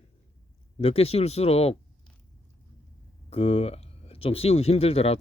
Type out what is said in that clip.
늦게 씌울수록 좀 씌우기 힘들더라도.